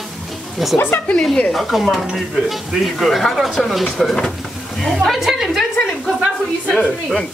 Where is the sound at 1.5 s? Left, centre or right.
Centre.